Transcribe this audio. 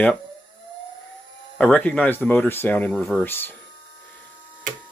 Yep. I recognize the motor sound in reverse.